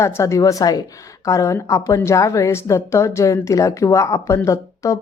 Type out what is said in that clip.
दिवस आहे, कारण आपण ज्या वेळेस दत्त जयंतीला किंवा आपण दत्त.